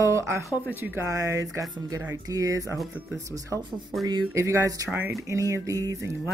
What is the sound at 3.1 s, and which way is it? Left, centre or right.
Speech, right.